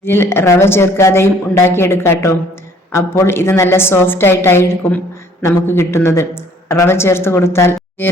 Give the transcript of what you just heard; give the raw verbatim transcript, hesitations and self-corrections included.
ഇതിൽ റവ ചേർക്കാതെയും ഉണ്ടാക്കിയെടുക്കാട്ടോ. അപ്പോൾ ഇത് നല്ല സോഫ്റ്റ് ആയിട്ടായിരിക്കും നമുക്ക് കിട്ടുന്നത്. റവ ചേർത്ത് കൊടുത്താൽ.